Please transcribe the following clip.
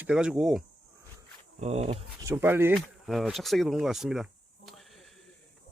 돼가지고 좀 빨리 착색이 도는 것 같습니다.